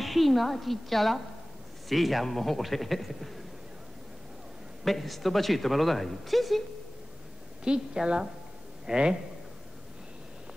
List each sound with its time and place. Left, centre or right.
0.0 s a woman's voice: centre
4.8 s a woman's voice: centre
7.6 s a woman's voice: centre